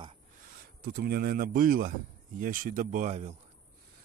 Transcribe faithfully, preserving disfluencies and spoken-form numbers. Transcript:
Тут у меня, наверное, было. Я еще и добавил.